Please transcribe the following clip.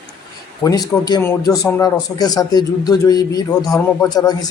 কনিষ্ককে মৌর্য সম্রাট অশোকের সাথে যুদ্ধজয়ী বীর ও ধর্মপ্রচারক হিসেবে।